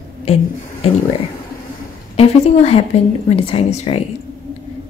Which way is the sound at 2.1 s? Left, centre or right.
Left.